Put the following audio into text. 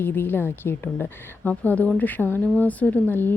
രീതിയിലാക്കിയിട്ടുണ്ട്. അപ്പോൾ അതുകൊണ്ട് ഷാനവാസ് ഒരു നല്ല